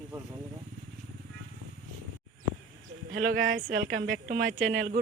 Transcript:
Hello guys, welcome back to my channel. Good.